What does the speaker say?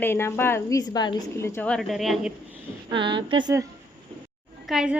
ना 20-22 किलोच्या ऑर्डरी आहेत. कसं काय.